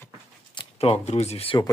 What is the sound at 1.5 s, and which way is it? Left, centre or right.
Speech, left.